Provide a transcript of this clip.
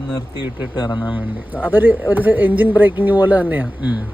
നിർത്തിയിട്ടിട്ട് ഇറങ്ങാൻ വേണ്ടി. അതൊരു എഞ്ചിൻ ബ്രേക്കിംഗ് പോലെ തന്നെയാണ്.